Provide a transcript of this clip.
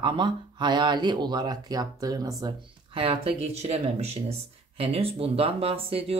Ama hayali olarak yaptığınızı hayata geçirememişsiniz. Henüz bundan bahsediyor.